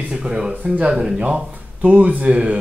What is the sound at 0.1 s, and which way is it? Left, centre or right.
Speech, centre.